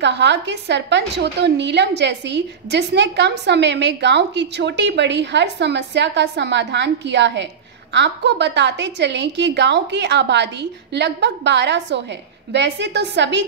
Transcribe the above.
कहा कि सरपंच हो तो नीलम जैसी, जिसने कम समय में गांव की छोटी बड़ी हर समस्या का समाधान किया है। आपको बताते चलें कि गांव की आबादी लगभग 1200 है। वैसे तो सभी।